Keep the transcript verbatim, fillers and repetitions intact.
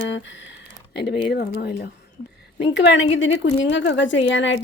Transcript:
അതിന്റെ പേര് മറന്നുപോയല്ലോ. നിങ്ങൾക്ക് വേണമെങ്കിൽ ഇതിന് കുഞ്ഞുങ്ങൾക്കൊക്കെ ചെയ്യാനായിട്ട്.